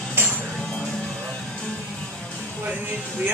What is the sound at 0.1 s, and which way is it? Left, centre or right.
Music, right.